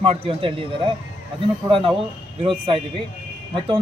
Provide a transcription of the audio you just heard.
ಮಾಡ್ತೀವಿ ಅಂತ ಹೇಳಿದ್ದಾರೆ. ಅದನ್ನು ಕೂಡ ನಾವು ವಿರೋಧಿಸ್ತಾ ಇದ್ದೀವಿ. ಮತ್ತೊಂದು.